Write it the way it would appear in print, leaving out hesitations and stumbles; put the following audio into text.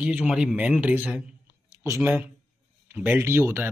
ये जो हमारी मेन ड्रेस है उसमें बेल्ट ये होता है।